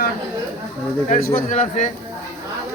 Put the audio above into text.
এদিকে এই যে।